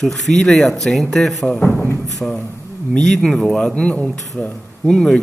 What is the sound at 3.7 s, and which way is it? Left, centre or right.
A man's voice, left.